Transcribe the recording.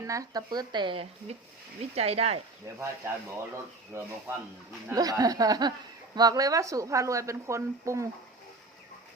นะตะปื้อแต่ วิจัยได้ เดี๋ยวพระอาจารย์บอกว่ารถเรือมาคว่ำที่หน้าบ้าน บอกเลยว่าสุพารวยเป็นคนปรุง